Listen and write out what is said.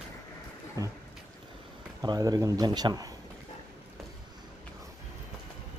Rayadurgam junction.